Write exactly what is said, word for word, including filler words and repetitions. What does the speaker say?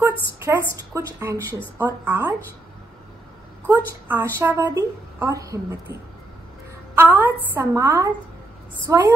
कुछ स्ट्रेस्ड, कुछ एंग्शियस और आज कुछ आशावादी और हिम्मती। आज समाज स्वयं।